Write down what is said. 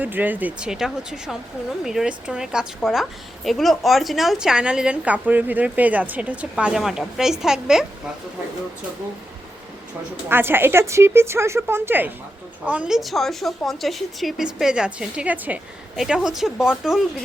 Dress দিচ্ছে। এটা হচ্ছে সম্পূর্ণ মিরর স্টোনের কাজ করা। এগুলো original China linen কাপড়ের ভিতরে পেয়ে যাচ্ছে। এটা হচ্ছে পাজামাটা। প্রাইস থাকবে মাত্র থাকবে হচ্ছে আপু 650। আচ্ছা, এটা 3 পিস 650। হ্যাঁ, মাত্র। অনলি 650-এ 3 পিস পেয়ে যাচ্ছেন, ঠিক আছে? এটা হচ্ছে বটল।